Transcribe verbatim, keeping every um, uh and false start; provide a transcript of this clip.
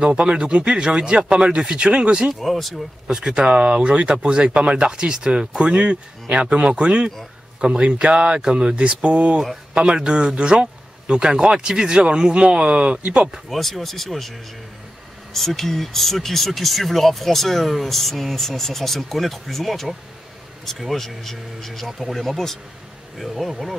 Dans pas mal de compiles, j'ai envie de dire pas mal de featuring aussi. Ouais, aussi, ouais. Parce que t'as, aujourd'hui, t'as posé avec pas mal d'artistes connus et un peu moins connus, Ouais. comme Rim'K, comme Despo, Ouais. pas mal de, de gens. Donc un grand activiste déjà dans le mouvement euh, hip-hop. Ouais, si, ouais, si, si, ouais, j'ai, j'ai... Ceux qui, ceux qui, ceux qui suivent le rap français euh, sont, sont, sont censés me connaître plus ou moins, tu vois. Parce que ouais, j'ai, j'ai, j'ai un peu roulé ma bosse. Et euh, ouais, voilà.